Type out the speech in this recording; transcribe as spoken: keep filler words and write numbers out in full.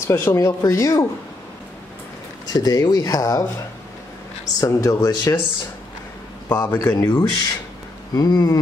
Special meal for you. Today we have some delicious baba ganoush. Mmm.